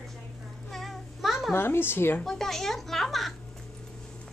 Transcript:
Mama. Mommy's here. What about Aunt Mama?